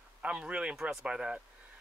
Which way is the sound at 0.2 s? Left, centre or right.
Centre.